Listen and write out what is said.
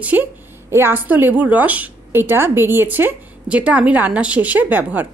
এই আস্ত লেবুর রস এটা বেরিয়েছে, যেটা আমি রান্নার শেষে ব্যবহার।